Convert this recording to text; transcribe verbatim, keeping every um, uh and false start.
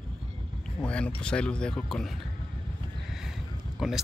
Bueno, pues ahí los dejo con, con este.